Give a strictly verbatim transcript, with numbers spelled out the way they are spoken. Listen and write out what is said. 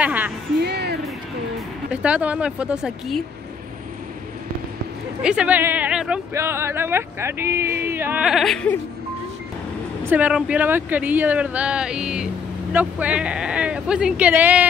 Cierto. Estaba tomando fotos aquí y se me rompió la mascarilla. Se me rompió la mascarilla de verdad y no fue, fue sin querer.